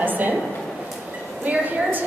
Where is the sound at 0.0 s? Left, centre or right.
Right.